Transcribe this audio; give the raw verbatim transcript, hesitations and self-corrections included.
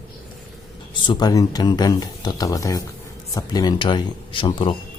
Superintendent তত্ত্বাবধায়ক, supplementary সম্পূরক।